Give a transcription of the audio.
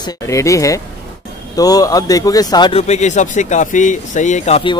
Ready है। तो अब देखोगे 60 रुपए के हिसाब से काफ़ी सही है, काफ़ी।